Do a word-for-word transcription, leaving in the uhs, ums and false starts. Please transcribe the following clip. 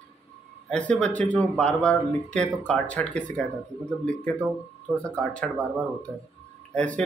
ऐसे बच्चे जो बार बार लिखते हैं तो काट छाट की शिकायत आती है, मतलब लिखते हैं तो थोड़ा सा काट छाट बार बार होता है, ऐसे।